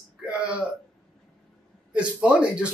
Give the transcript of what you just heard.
It's funny just